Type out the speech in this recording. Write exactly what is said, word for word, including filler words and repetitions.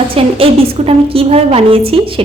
এই বিস্কুট আমি কিভাবে বানিয়েছি।